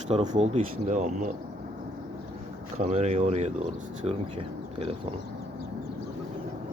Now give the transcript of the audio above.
Tarafı olduğu için devamlı kamerayı oraya doğru tutuyorum ki telefonu.